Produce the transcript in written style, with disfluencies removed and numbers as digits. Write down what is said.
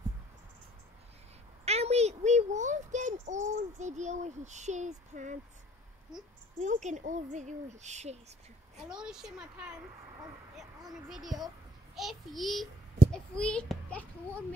And we won't get an old video where he shit his pants. Hmm? We won't get an old video where he shit his pants. I'll only shit my pants on a video if we get to 1